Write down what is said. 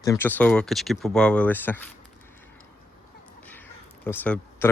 Тимчасово качки побавилися. То все.